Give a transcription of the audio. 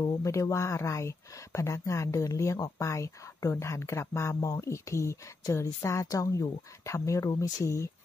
ไม่ได้ว่าอะไร พนักงานเดินเลี่ยงออกไป ดลหันกลับมามองอีกที เจอลิซ่าจ้องอยู่ ทำไม่รู้ไม่ชี้